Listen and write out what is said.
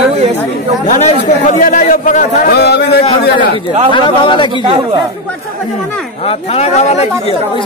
ना ना, इसको खोलिए ना, ये पकड़ा थाना। अभी नहीं खोलिएगा। थाना हवाला कीजिए। हाँ, थाना का हवाला कीजिए।